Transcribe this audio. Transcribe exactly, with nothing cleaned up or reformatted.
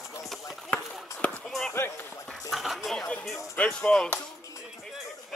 Big close.